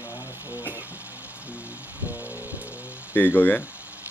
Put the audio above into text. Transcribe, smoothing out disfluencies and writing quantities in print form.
Okay, go again.